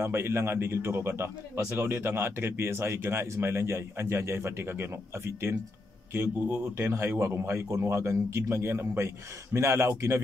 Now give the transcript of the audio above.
Mbaye i leyanga ndigil to roga tax, parce que o ɗeetanga a trépied xaye grand Ismaila Ndiaye a Ndiaye Fatick a genu a fi teen ke teen xaye warum xaye. Kon o xaaga ngidma ngeen Mbaye mi na leya o kiina.